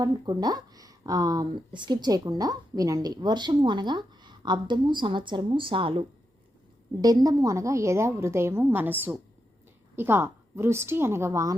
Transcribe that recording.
Skip చేయకుండా వినండి. వర్షము అనగా అబ్దము, సంవత్సరము, సాలు. డెందము అనగా యథా, హృదయము, మనస్సు. ఇక వృష్టి అనగా వాన.